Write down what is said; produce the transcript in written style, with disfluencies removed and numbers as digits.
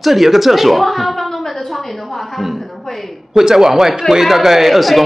这里有个厕所。如果他要放东门的窗帘的话，他可能会再往外推大概20公。